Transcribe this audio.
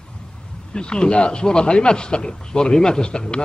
لا، صورة هذه ما تستقر، الصورة فيه ما تستقر.